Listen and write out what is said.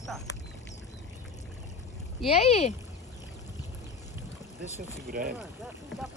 E aí? Deixa eu segurar ele.